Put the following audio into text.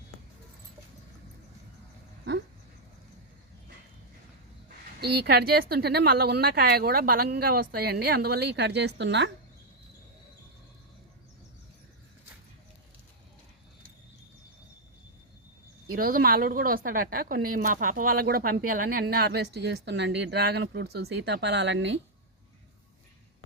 ఈ కట్ చేస్తుంటేనే మళ్ళీ ఉన్న కాయ కూడా బలంగా వస్తాయండి. అందువల్ల ఈ కట్ చేస్తున్నా. ఈరోజు మా అల్లుడు కూడా వస్తాడట. కొన్ని మా పాప వాళ్ళకు కూడా పంపించాలని అన్నీ హార్వెస్ట్ చేస్తున్నాండి. Dragon fruits, సీతాఫలాలన్నీ.